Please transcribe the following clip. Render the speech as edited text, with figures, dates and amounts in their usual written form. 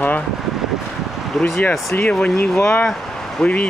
Друзья, слева Нева. Вы видите.